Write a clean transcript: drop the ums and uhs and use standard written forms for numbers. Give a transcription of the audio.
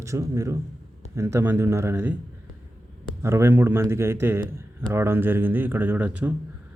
మీరు ఎంతమంది ఉన్నారనేది 63 మందికి అయితే రావడం జరిగింది. ఇక్కడ చూడొచ్చు.